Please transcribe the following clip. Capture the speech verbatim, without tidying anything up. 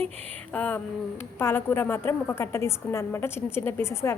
పాలకూర మాత్రం ఒక కట్ట తీసుకున్నాను అనమాట. చిన్న చిన్న పీసెస్గా.